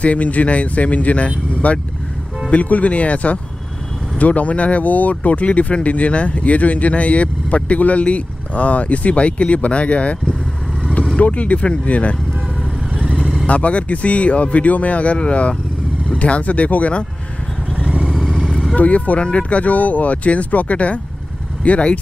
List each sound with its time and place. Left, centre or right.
0.0 s speech: left
11.1 s speech: left
12.9 s vehicle: right
13.2 s vehicle: centre
13.5 s speech: left
17.7 s vehicle: right
18.8 s speech: left